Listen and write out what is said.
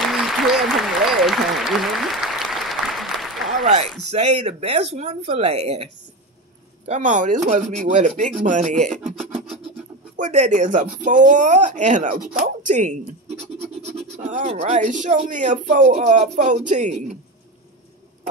Need 12 from the last time, remember? All right, say the best one for last. Come on, this must be where the big money at. What that is, a 4 and a 14. All right, show me a 4 or a 14.